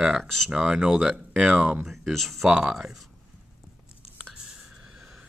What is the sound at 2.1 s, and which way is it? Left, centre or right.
Speech, centre.